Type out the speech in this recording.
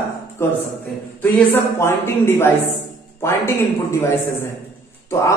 कर सकते हैं। तो ये सब pointing device, pointing input devices हैं। तो आप।